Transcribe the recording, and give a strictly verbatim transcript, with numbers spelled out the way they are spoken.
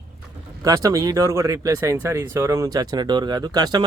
Customer ఈ door కూడా replace అయింది సార్. ఇది షోరూమ్ నుంచి వచ్చిన డోర్ కాదు. కస్టమర్.